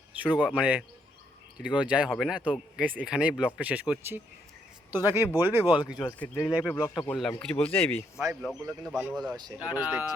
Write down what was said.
শুরু মানে যদি কোনো যাই হবে না। তো গেস এখানেই ব্লগটা শেষ করছি। তো তোরা কিছু বলবি বল কিছু? আজকে ডেলি লাইফের ব্লগটা করলাম, কিছু বলতে চাইবি? ভাই, ব্লগগুলো কিন্তু ভালো ভালো আসে, রোজ দেখছি।